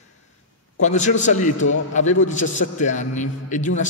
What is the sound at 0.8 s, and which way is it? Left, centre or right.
A man's voice, centre.